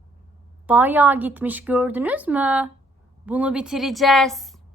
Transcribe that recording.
Bayağı gitmiş, gördünüz mü? Bunu bitireceğiz.